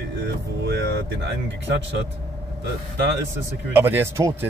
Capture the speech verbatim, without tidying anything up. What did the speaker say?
Äh, wo er den einen geklatscht hat. Da, da ist der Security. Aber der ist tot. Der